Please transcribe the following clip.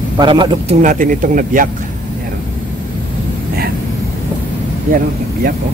Para madugtong natin itong nabiyak. Ayan. Ayan. Ayan, oh, nabiyak oh.